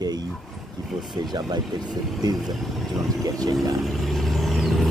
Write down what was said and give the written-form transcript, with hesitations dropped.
Aí que você já vai ter certeza de onde quer chegar.